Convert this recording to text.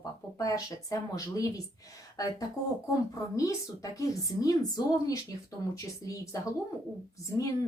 По-перше, це можливість такого компромісу, таких змін зовнішніх, в тому числі, і взагалом змін.